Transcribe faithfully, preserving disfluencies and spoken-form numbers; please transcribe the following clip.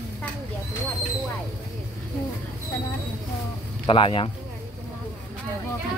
ตลาด ตลาดหยัง?